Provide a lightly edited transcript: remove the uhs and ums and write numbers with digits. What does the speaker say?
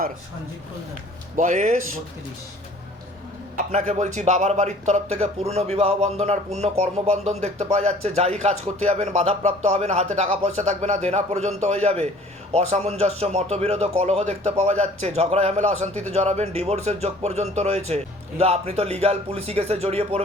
সঞ্জীব পোদ্দার। বয়স? 32। আপনাকে বলছি, বাবার বাড়ির তরফ থেকে পূর্ণ বিবাহ বন্ধন আর পূর্ণ কর্মবন্ধন দেখতে পাওয়া যাচ্ছে। যাই কাজ করতে যাবেন বাধাপ্রাপ্ত হবেন, হাতে টাকা পয়সা থাকবে না, দেনা পর্যন্ত হয়ে যাবে। অসামঞ্জস্য, মতবিরোধ, কলহ দেখতে পাওয়া যাচ্ছে। ঝগড়া ঝামেলা অশান্তিতে জড়াবেন, ডিভোর্সের যোগ পর্যন্ত রয়েছে। কিন্তু আপনি তো লিগ্যাল পুলিশি কেসে জড়িয়ে পড়বেন।